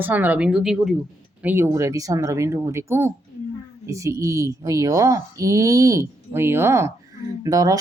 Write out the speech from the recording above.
Chondro bindu di puribo. Ei uguredi chondro bindu bo dekko. Isi i, oyo, i, oyo. Doro.